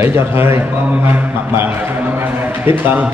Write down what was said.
Để cho thuê mặt bằng tiếp tân.